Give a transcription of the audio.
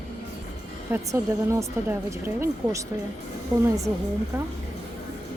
599 гривень коштує. Понизу гумка.